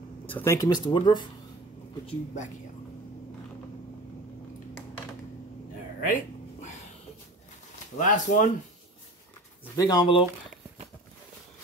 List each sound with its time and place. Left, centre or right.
0.3 s speech: centre
2.0 s speech: left
5.9 s dog: left
8.0 s speech: left
9.8 s speech: centre